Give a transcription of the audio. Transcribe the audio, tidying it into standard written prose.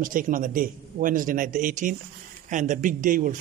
Mistaken on the day, Wednesday night, the 18th, and the big day will